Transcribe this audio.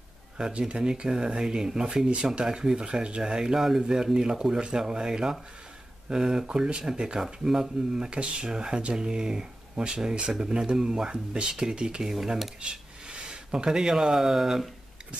خارجين ثانيك هايلين. La finition تاع cuivre خارجه هايلة، le vernis la couleur تاعو هايلة، كلش impeccable. ما كاش حاجة اللي واش يصيب بنادم واحد باش critiquer ولا ما كاش. Donc هذه هي.